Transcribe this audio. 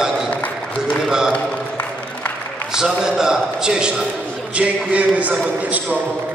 Wygrywa Żaneta Cieślak. Dziękujemy zawodniczkom.